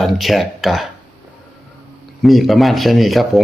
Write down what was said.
ารย์แขกกะมีประมาณแค่นี้ครับผม